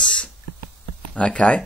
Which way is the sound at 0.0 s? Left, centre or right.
Left.